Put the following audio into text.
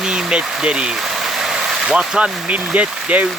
Nimetleri, vatan, millet, devlet.